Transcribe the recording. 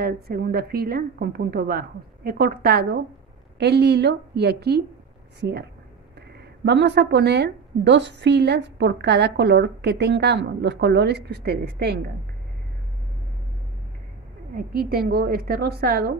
La segunda fila con puntos bajos. He cortado el hilo y aquí cierro. Vamos a poner dos filas por cada color que tengamos, los colores que ustedes tengan. Aquí tengo este rosado.